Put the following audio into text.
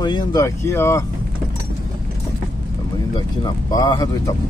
Indo aqui, ó. Estamos indo aqui na Barra do Itapuã.